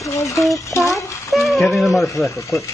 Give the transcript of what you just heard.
Get in the motorcycle, quick.